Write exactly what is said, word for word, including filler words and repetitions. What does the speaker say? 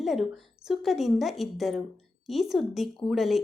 ಎಲ್ಲರೂ ಸುಖದಿಂದ ಇದ್ದರು. ಈ ಸುದ್ದಿ ಕೂಡಲೇ.